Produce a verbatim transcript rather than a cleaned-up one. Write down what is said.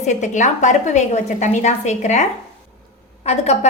சேர்த்துக்கலாம். பருப்பு வேக வச்ச தண்ணி தான் சேர்க்குறேன். அதுக்கப்புறம்.